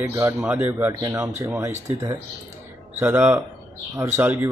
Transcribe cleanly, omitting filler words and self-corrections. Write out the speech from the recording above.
एक घाट महादेव घाट के नाम से वहाँ स्थित है। सदा हर साल की।